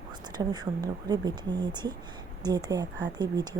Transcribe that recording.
পোস্তটা আমি সুন্দর করে বেটে নিয়েছি, যেহেতু এক হাতে ভিডিও।